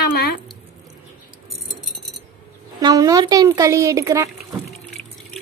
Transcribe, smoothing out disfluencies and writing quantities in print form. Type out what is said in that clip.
ஆமாம், நான் இன்னொரு டைம் கழுவி எடுக்கிறேன்.